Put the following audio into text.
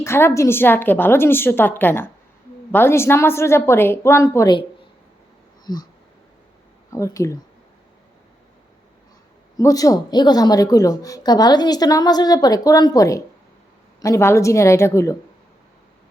খারাপ জিনিসরা আটকায়, ভালো জিনিসরা তো আটকায় না। ভালো জিনিস নামাজ রোজা পড়ে, কোরআন পড়ে। আবার কিলো বুঝছো? এই কথা আমারে কইলো, ভালো জিনিস তো নামাজ রোজা পড়ে, কোরআন পড়ে, মানে ভালো জিনেরা এটা কইলো।